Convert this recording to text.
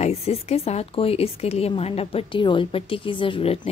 इसके साथ कोई इसके लिए मांडा पट्टी, रोल पट्टी की ज़रूरत नहीं।